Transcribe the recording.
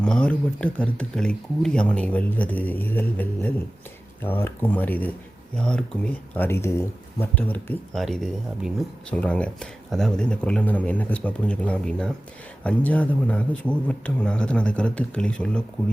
மாறுபட்ட கருத்துக்களை கூறி அவனை வெல்வது இகல் வெல்லல் யாருக்கும் அரிது, யாருக்குமே அரிது, மற்றவருக்கு அரிது அப்படின்னு சொல்கிறாங்க. அதாவது இந்த குறளை நம்ம என்ன கஸ்பா புரிஞ்சுக்கலாம் அப்படின்னா, அஞ்சாதவனாக சோர்வற்றவனாக தனது கருத்துக்களை சொல்லக்கூடிய.